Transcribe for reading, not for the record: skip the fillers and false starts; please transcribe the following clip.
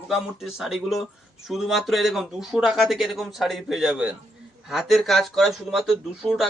দুর্গা মূর্তির শাড়িগুলো শুধুমাত্র এরকম 200 টাকা থেকে এরকম শাড়ি পেয়ে যাবেন। হাতের কাজ করা শুধুমাত্র 200 টাকা।